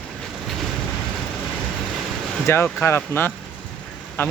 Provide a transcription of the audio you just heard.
যা হোক, খারাপ না। আমি।